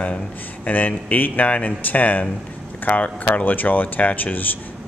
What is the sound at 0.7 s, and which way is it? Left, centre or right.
Speech, left.